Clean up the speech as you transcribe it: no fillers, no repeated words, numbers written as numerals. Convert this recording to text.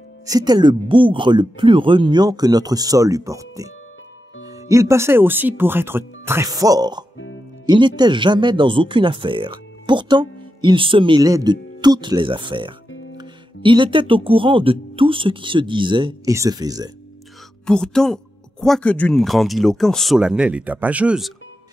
C'était le bougre le plus remuant que notre sol eût porté. Il passait aussi pour être très fort. Il n'était jamais dans aucune affaire. Pourtant, il se mêlait de toutes les affaires. Il était au courant de tout ce qui se disait et se faisait. Pourtant, quoique d'une grandiloquence solennelle et tapageuse,